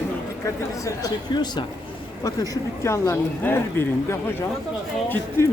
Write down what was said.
Dikkatinizi çekiyorsa bakın şu dükkanların her birinde hocam ciddi.